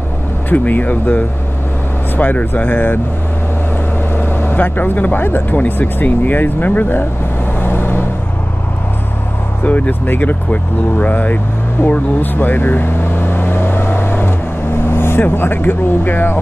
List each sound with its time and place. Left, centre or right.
0.5 s speech: left
4.2 s speech: left
7.6 s vehicle: left
9.6 s speech: left
11.8 s vehicle: left